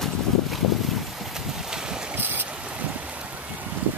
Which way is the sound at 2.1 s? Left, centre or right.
Right.